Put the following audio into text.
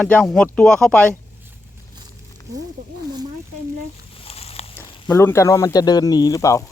มันจะหดตัวเข้าไป โอ้แต่อ้วนหน่อไม้เต็มเลย มาลุ้นกันว่ามันจะเดินหนีหรือเปล่า